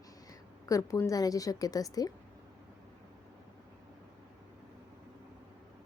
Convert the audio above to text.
करपून जाण्याची शक्यता असते.